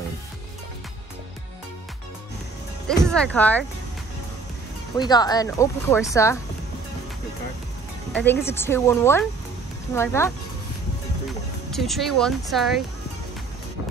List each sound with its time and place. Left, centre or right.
3.0 s speech: centre
4.9 s speech: centre
8.1 s speech: centre
11.7 s speech: centre